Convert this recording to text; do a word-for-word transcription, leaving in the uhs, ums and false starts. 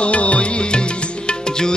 ହୋଇ।